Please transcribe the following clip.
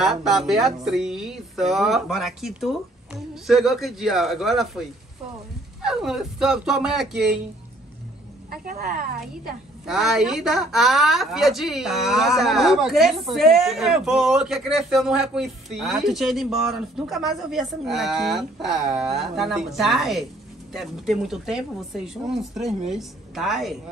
Ah, tá, Beatriz, ó. Bora aqui, tu? Chegou que dia? Agora foi? Foi. Tua mãe é quem? Aquela Ida. A Ida? Ah, filha de Ida. Tá. Cresceu! Foi, que cresceu, não reconheci. Ah, tu tinha ido embora. Nunca mais eu vi essa menina aqui. Ah, tá. Tá, é? Tem muito tempo vocês juntos? Uns 3 meses. Tá, é?